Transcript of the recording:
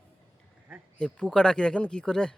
এই পোকাটা কি দেখেন কি করে।